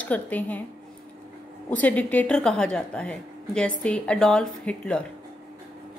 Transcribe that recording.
करते हैं उसे डिक्टेटर कहा जाता है, जैसे अडोल्फ हिटलर।